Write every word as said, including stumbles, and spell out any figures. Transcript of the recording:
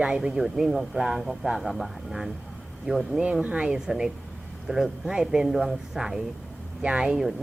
ใจไปหยุดนิ่งตรงกลางของกากบาทนั้น หยุดนิ่งให้สนิทตรึกให้เป็นดวงใส ใจหยุด